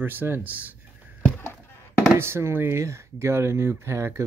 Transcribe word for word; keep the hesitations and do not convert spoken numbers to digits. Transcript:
Since. Recently got a new pack of